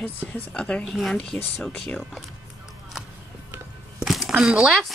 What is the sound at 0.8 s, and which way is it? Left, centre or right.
Speech, centre.